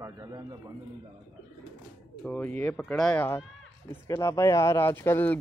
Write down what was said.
तो ये पकड़ा है यार। इसके अलावा यार आजकल।